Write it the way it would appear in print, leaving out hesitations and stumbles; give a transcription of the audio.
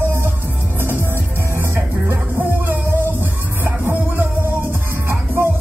Every rock pull up, pull up, I go.